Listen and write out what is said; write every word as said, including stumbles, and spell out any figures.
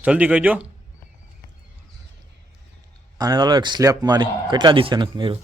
જલ્દી કહેજો. આને ચાલો એક સ્લેપ મારી. કેટલા દિવસે નથી માર્યો?